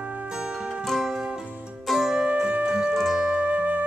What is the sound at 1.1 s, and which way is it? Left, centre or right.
Music, centre.